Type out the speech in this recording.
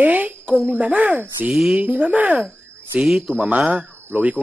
¿Qué? ¿Con mi mamá? Sí. ¿Mi mamá? Sí, tu mamá. Lo vi con